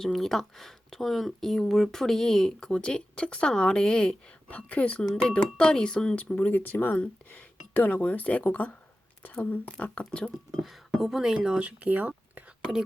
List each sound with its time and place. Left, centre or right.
0.0 s speech: centre
6.2 s speech: left
10.6 s speech: centre; by 12.4 s right